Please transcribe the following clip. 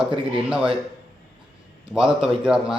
வழக்கறிஞர் என்ன வாதத்தை வைக்கிறார்னா,